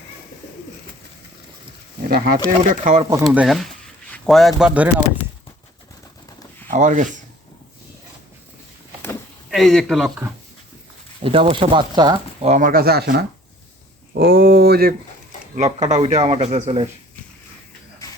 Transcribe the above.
এটা হাতে উঠে খাওয়ার পছন্দ, দেখেন কয়েকবার ধরে নামাইছি, আবার গেছে। এই যে একটা লক্ষা, এটা অবশ্য বাচ্চা, ও আমার কাছে আসে না। ও যে লক্ষাটা ওইটা আমার কাছে চলে আসে।